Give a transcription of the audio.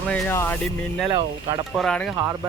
കഴിഞ്ഞാൽ അടി മിന്നലാവും. കടപ്പുറാണ്, ഹാർബർ.